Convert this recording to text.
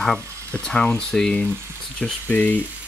Have the town scene to just be